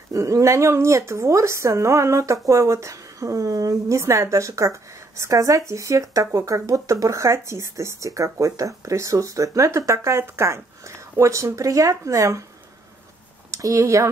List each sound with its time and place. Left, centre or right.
0.1 s speech: right
13.5 s speech: right